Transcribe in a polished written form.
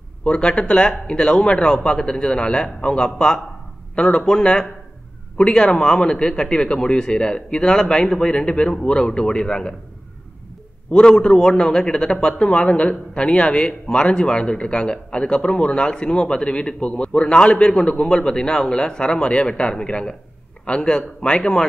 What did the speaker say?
ஒரு கட்டத்தில் இந்த லவ் மேட்டர் அப்பாவுக்கு தெரிஞ்சதுனால அவங்க அப்பா தன்னோட பொண்ணை குடிகார மாமனுக்கு கட்டி வைக்க முடிவு செய்கிறார். இதனால பயந்து போய் ரெண்டு பேரும் ஊரை விட்டு ஓடிடுறாங்க. ஊரை விட்டு ஓடினவங்க கிட்டத்தட்ட 10 மாதங்கள் தனியாகவே மறைஞ்சு வாழ்ந்துட்டு இருக்காங்க. அதுக்கப்புறம் ஒரு நாள் சினிமா பார்த்துட்டு வீட்டுக்கு போகும்போது ஒரு 4 பேர் கொண்ட கும்பல் பார்த்தீங்கன்னா அவங்கள சரமாரியாக வெட்ட ஆரம்பிக்கிறாங்க. அங்கே மயக்கமான